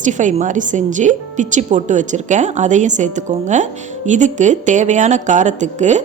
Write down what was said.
65 மாதிரி செஞ்சு பிச்சு போட்டு வச்சுருக்கேன், அதையும் சேர்த்துக்கோங்க. இதுக்கு தேவையான காரத்துக்கு.